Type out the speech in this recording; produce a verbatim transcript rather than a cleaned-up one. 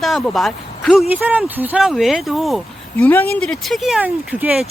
뭐 말, 그 이 사람 두 사람 외에도 유명인들의 특이한 그게.